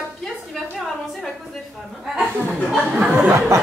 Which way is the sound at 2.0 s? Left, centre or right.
Centre.